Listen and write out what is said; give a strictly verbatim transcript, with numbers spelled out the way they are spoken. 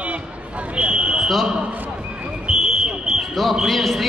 Стоп. Стоп, время.